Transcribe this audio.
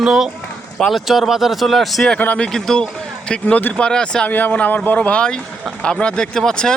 পালেরচর বাজারে চলে আসছি। এখন আমি কিন্তু ঠিক নদীর পাড়ে আছি, আমি এমন আমার বড় ভাই, আপনারা দেখতে পাচ্ছেন।